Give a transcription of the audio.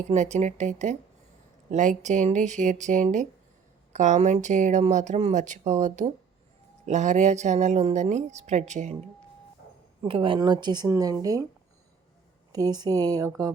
మీకు నచ్చినట్టయితే లైక్ చేయండి, షేర్ చేయండి, కామెంట్ చేయడం మాత్రం మర్చిపోవద్దు. లహరియా ఛానల్ ఉందని స్ప్రెడ్ చేయండి. ఇంకా వెన్న వచ్చేసిందండి. తీసి ఒక.